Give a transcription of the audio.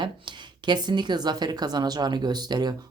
Kesinlikle zaferi kazanacağını gösteriyor.